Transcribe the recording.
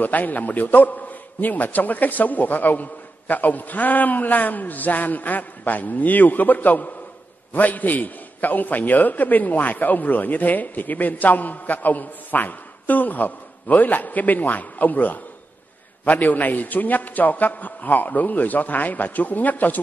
Tay là một điều tốt, nhưng mà trong cái cách sống của các ông, các ông tham lam, gian ác và nhiều cái bất công. Vậy thì các ông phải nhớ cái bên ngoài các ông rửa như thế thì cái bên trong các ông phải tương hợp với lại cái bên ngoài ông rửa. Và điều này Chúa nhắc cho các họ đối với người Do Thái, và Chúa cũng nhắc cho chúng.